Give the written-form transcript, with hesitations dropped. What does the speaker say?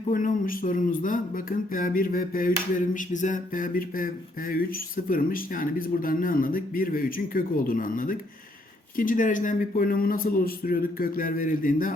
Polinommuş sorumuzda. Bakın P1 ve P3 verilmiş bize. P1, P3 sıfırmış. Yani biz buradan ne anladık? 1 ve 3'ün kök olduğunu anladık. İkinci dereceden bir polinomu nasıl oluşturuyorduk kökler verildiğinde?